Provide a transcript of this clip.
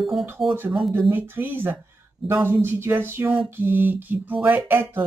contrôle, ce manque de maîtrise dans une situation qui pourrait être